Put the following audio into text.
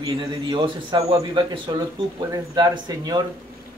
Viene de Dios, es agua viva que solo tú puedes dar, Señor.